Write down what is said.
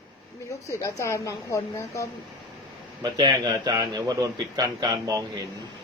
มีลูกศิษย์อาจารย์บางคนนะก็ มาแจ้งกับอาจารย์เนี่ยว่าโดนปิดกั้นการมองเห็น